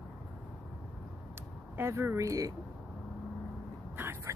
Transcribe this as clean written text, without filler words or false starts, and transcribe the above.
Every. Not for